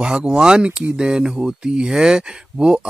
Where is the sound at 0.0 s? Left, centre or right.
Centre.